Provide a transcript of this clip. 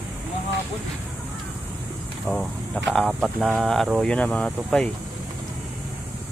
Oh, nakaapat na arroyo na mga tupay.